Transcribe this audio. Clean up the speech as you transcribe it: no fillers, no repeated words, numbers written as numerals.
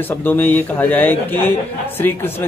शब्दों में ये कहा जाए कि श्री कृष्ण।